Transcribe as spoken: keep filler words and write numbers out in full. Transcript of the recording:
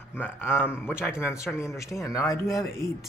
Um, which I can certainly understand. Now, I do have eight.